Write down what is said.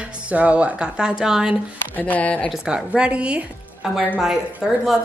So I got that done, and then I just got ready. I'm wearing my ThirdLove